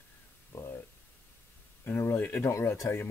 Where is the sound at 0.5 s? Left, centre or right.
Left.